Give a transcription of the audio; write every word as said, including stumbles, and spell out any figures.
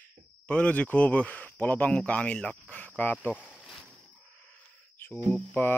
Polo jikob polopang kamilak kato. Supa.